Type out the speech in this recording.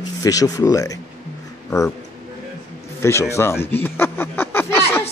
Fish fillet. Or facial something.